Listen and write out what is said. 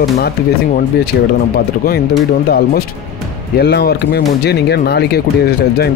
ஒரு north facing 1 BHK வீடு தான் நம்ம பார்த்துருக்கோம். இந்த வீடு வந்து ஆல்மோஸ்ட் எல்லா ஒர்க்குமே முடிஞ்சு நீங்கள் நாளைக்கே குடியேற ஸ்டேஜ் தான்.